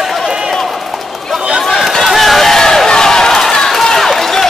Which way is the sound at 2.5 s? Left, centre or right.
Centre.